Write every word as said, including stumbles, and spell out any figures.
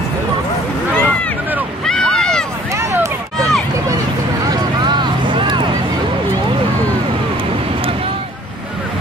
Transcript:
In the middle.